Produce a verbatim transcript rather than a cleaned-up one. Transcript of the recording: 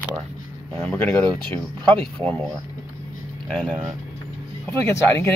Far. And we're gonna go to, to probably four more. And uh, hopefully get. I didn't get.